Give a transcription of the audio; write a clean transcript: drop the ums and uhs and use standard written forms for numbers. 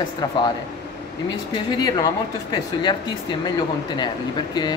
Strafare. E mi spiace dirlo, ma molto spesso gli artisti è meglio contenerli, perché